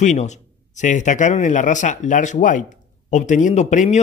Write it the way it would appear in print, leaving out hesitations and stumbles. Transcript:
Suinos se destacaron en la raza Large White, obteniendo premios.